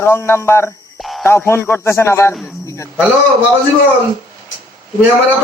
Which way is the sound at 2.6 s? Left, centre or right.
Left.